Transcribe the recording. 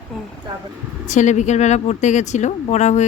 ছেলে বিকেলবেলা পড়তে গেছিলো, পড়া হয়ে।